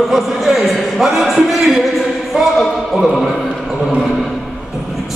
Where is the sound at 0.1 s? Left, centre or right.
Centre.